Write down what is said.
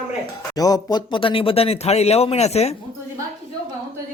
જો પોતપોતાની બધાની થાળી લેવા માંડ્યા છે. હું તો હજી બાકી જો, હું તો.